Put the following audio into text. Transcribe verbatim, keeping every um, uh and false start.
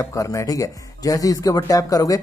करना है, ठीक है। जैसे ही इसके ऊपर टैप करोगे।